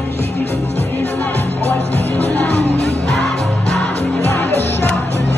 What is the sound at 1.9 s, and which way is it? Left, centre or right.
Music, left.